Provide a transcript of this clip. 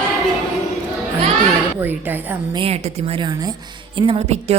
അങ്ങനെ പിള്ളേർ പോയിട്ടായത് അമ്മയും ഏട്ടത്തിമാരുമാണ്. ഇനി നമ്മൾ പിറ്റേ